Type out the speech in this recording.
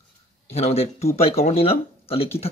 এখানে আমাদের 2 পাই কমন নিলাম, তাহলে কি?